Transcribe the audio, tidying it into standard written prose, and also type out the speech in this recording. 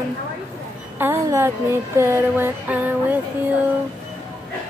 I like me better when I'm with you.